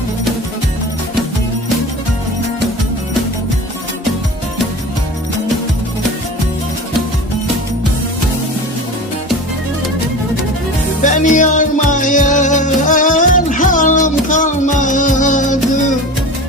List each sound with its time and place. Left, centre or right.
11.0 s music: centre